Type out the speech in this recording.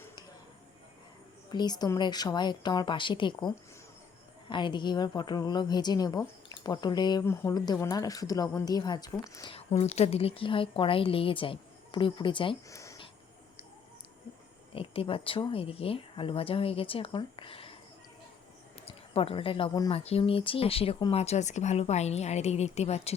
Please তোমরা সবাই একটু আমার পাশে থেকো। আর এদিকে এবার পটলগুলো ভেজে নেব। পটলে হলুদ দেবো না, শুধু লবণ দিয়ে ভাজবো। হলুদটা দিলে কি হয়, কড়াই লেগে যায়, পুড়ে পুড়ে যায়। দেখতে পাচ্ছ এদিকে আলু ভাজা হয়ে গেছে। এখন পটলটা লবণ মাখিয়েও নিয়েছি। আর সেরকম মাছও আজকে ভালো পাইনি। আর এদিকে দেখতে পাচ্ছ।